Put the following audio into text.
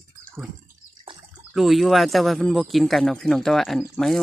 พู้น รู้อยู่ว่าแต่ว่าเพิ่นบ่กินกันดอกพี่น้อง แต่ว่าอันหมายถึ